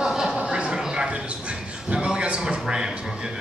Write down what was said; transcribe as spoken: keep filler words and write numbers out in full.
Pretty soon I'm back to just like, I've only got so much RAM, is what I'm getting at.